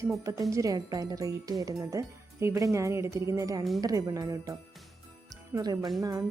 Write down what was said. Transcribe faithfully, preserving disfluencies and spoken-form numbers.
മുപ്പത്തഞ്ച് രൂപ കേട്ടോ അതിന്റെ റേറ്റ് വരുന്നത്. ഇവിടെ ഞാൻ എടുത്തിരിക്കുന്ന രണ്ട് റിബണാണ് കേട്ടോ. റിബണിനാണ്.